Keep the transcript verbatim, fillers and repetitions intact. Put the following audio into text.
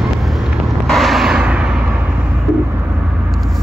(no speech)